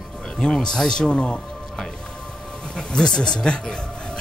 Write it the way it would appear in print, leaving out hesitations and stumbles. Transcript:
日本最小のブースですよね。